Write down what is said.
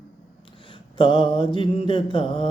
താജിന്റെ.